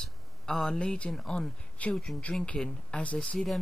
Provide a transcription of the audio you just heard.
Are leading on children drinking as they see them.